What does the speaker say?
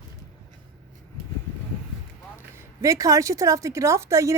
Ve karşı taraftaki raf da yine